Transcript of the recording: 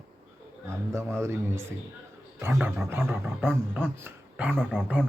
அந்த மாதிரி music. Don Don Don Don Don Don Don Don Don Don Don.